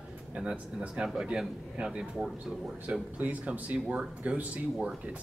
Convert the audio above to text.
And that's kind of, again, kind of the importance of the work. So please come see work, go see work.